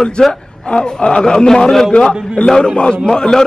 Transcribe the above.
വലിച്ച് ഒന്ന് മാറി നിൽക്കുക. എല്ലാവരും.